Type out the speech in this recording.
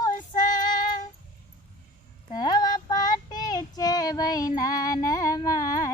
तवा पाटीचे बैनान.